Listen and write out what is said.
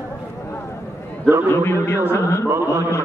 Jogi Odian Salhan.